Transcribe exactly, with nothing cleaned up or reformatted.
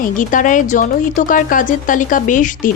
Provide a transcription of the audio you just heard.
গীতা রায়ের জনহিতকর কাজের তালিকা বেশ দীর্ঘ।